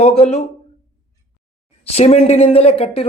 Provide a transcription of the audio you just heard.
ಹೋಗಲು ಸಿಮೆಂಟಿನಿಂದಲೇ ಕಟ್ಟಿರುವ.